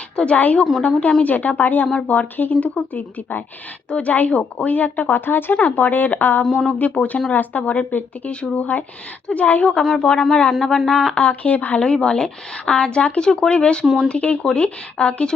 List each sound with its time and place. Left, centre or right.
0.3 s speech: left
6.4 s speech: centre
6.7 s speech: left
10.0 s speech: centre
10.5 s speech: centre
11.1 s speech: left
11.8 s speech: centre
13.8 s speech: centre
14.1 s speech: left